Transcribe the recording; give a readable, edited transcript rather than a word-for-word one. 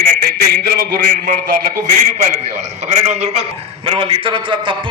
ఇందిరమ్మ గృహ నిర్మాణదారులకు 1000 రూపాయలకు తేవాలి, ఒక 200 రూపాయలు. మరి వాళ్ళు ఇతరత్ర తప్పు.